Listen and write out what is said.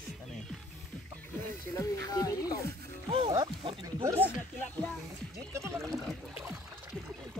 Ano eh? Silawin na ito. What? Fingers? Dito talaga.